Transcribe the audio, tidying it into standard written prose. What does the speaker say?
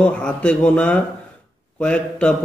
হাতে গোনা কয়েকটা।